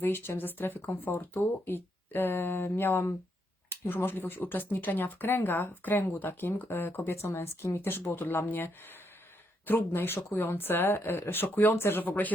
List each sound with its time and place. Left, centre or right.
0.0 s speech: left